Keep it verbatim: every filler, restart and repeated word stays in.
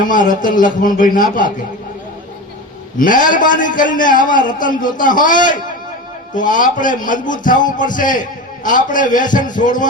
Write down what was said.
એમાં રતન લક્ષ્મણભાઈ ના પાકે. મહેરબાની કરીને આવા રતન જોતા હોય તો આપણે મજબૂત થવું પડશે. આપણે વ્યસન છોડવા.